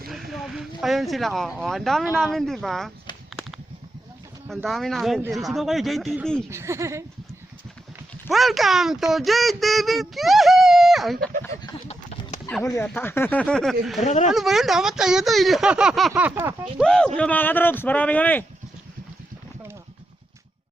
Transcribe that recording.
Ayun sila, oo. Ang dami namin, di ba? Ang dami namin, di ba? Sigaw kayo, JTV. Welcome to JTV! Yee! Ay, nahuli ata. Tara, tara. Ano ba yun? Dapat kayo to, eh. Woo! Yung mga katrops, marami kami.